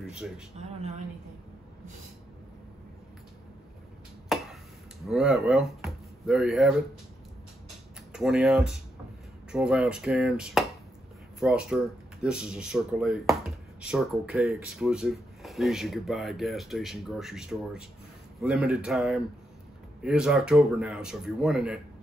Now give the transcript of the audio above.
6. I don't know anything. All right, well, there you have it. 20 ounce, 12 ounce cans, Froster. This is a Circle K exclusive. These you could buy at gas station, grocery stores. Limited time. It is October now, so if you're wanting it,